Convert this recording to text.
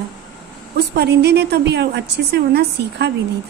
उस परिंदे ने तो अभी अच्छे से उड़ना सीखा भी नहीं था।